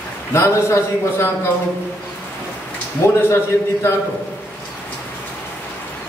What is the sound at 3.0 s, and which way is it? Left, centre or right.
Speech, left.